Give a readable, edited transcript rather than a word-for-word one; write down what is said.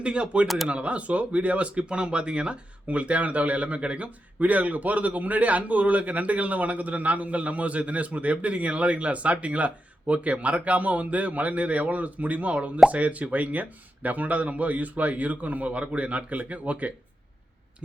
ட்ரெண்டிங்காக போயிட்டு இருக்கனால தான். ஸோ வீடியோவை ஸ்கிப் பண்ணாமல் பார்த்தீங்கன்னா உங்களுக்கு தேவையான தகவல் எல்லாமே கிடைக்கும். வீடியோக்களுக்கு போகிறதுக்கு முன்னாடி அன்பு உறவுகளுக்கு நன்றி கலந்த வணக்கத்துடன் நான் உங்கள் நம்ம தினேஷ் மூர்த்தி. எப்படி இருக்கீங்க? நல்லா இருக்கீங்களா? சாப்பிட்டீங்களா? ஓகே, மறக்காமல் வந்து மழைநீர் எவ்வளோ முடியுமோ அவ்வளோ வந்து சேகரித்து வைங்க. டெஃபினட்டாக அது ரொம்ப யூஸ்ஃபுல்லாக இருக்கும் நம்ம வரக்கூடிய நாட்களுக்கு. ஓகே.